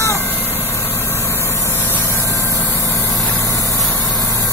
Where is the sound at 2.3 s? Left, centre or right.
Left.